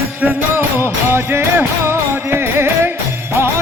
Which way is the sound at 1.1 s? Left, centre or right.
Right.